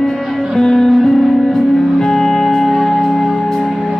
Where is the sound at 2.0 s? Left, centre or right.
Centre.